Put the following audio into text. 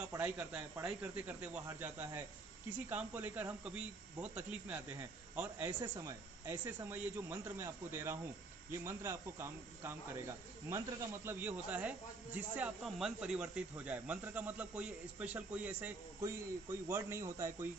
पढ़ाई करता है, पढ़ाई करते करते वो हार जाता है। किसी काम को लेकर हम कभी बहुत तकलीफ में आते हैं और ऐसे समय ये जो मंत्र मैं आपको दे रहा हूँ, ये मंत्र आपको काम काम करेगा। मंत्र का मतलब ये होता है जिससे आपका मन परिवर्तित हो जाए। मंत्र का मतलब कोई स्पेशल कोई ऐसे कोई वर्ड नहीं होता है, कोई।